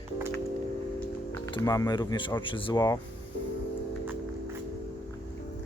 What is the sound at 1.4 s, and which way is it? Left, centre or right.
Speech, centre.